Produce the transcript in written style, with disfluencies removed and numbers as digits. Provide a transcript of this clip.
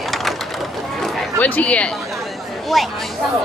Okay, what'd you get? What?